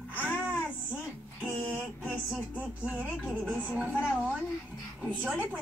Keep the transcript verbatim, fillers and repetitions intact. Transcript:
Ah, sí, que, que si usted quiere, queridísimo faraón, yo le puedo...